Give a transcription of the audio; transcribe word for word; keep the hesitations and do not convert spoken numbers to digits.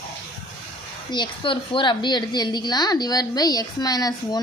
X power four அப்படியே எடுத்து எழுதிக்கலாம். Divide by X minus one.